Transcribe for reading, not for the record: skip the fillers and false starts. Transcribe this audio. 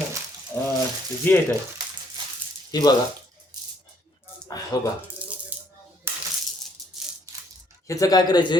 ही येत आहे, ही बघा, हो का. ह्याचं काय करायचं?